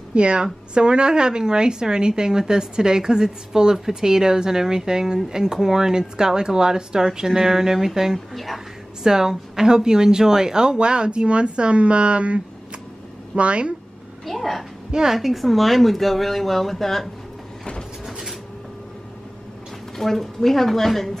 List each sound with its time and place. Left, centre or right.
0.1 s a woman's voice: right
13.4 s a woman's voice: right
14.2 s a child's voice: centre
14.9 s a woman's voice: centre
15.1 s speech: centre
18.0 s a sound: centre
20.0 s speech: centre